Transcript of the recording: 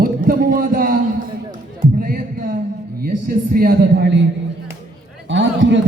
ಉತ್ತಮವಾದ ಪ್ರಯತ್ನ, ಯಶಸ್ವಿಯಾದ ದಾಳಿ, ಆತುರದ.